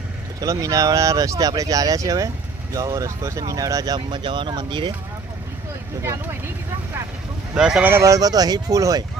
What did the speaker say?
તો ચલો, મીનાવાડા રસ્તે આપણે ચાલ્યા છે હવે. જો આવો રસ્તો છે મીનાવાડા જવાનો મંદિરે. તો જો. 10 વાગ્યા બરાબર તો અહીં ફૂલ હોય.